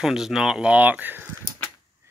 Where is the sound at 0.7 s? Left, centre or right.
Right.